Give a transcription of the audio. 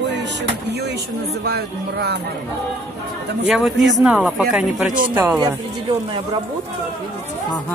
Ее еще называют мрамором. Я вот не знала, пока не прочитала. При определенной обработке, вот видите, Ага.